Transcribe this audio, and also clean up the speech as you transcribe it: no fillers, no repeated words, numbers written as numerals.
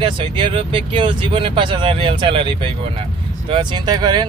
Saudi আরবে কেউ জীবনে 5000 রিয়াল স্যালারি পাইব না। তো চিন্তা করেন।